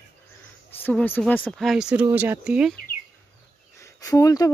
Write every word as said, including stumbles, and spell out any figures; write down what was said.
सुबह सुबह सफाई शुरू हो जाती है। फूल तो।